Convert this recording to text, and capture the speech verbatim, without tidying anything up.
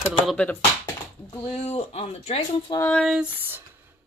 Put a little bit of glue on the dragonflies.